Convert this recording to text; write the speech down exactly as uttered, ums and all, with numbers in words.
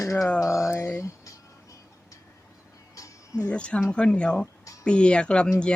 ร่อย เดี๋ยวจะทำข้าวเหนียวเปียกลำไย